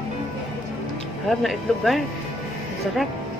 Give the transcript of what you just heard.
Sarap na itlog, guys. Ang sarap.